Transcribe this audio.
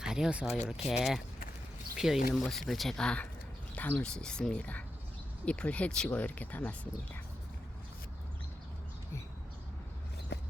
가려서 이렇게 피어 있는 모습을 제가 담을 수 있습니다. 잎을 헤치고 이렇게 담았습니다. 예.